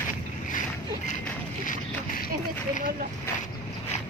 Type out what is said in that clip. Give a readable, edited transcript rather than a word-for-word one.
Ini Pinulo.